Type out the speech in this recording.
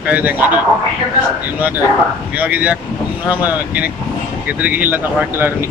අය දැන් අඩුයි. ඒ වුණාට මේ වගේ දෙයක් වුණාම කෙනෙක් ගෙදර ගිහිල්ලා සමහරක් වෙලාවට.